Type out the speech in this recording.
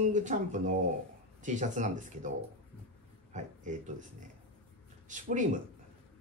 ングチャンプの T シャツなんですけど、はい、ですね、シュプリーム。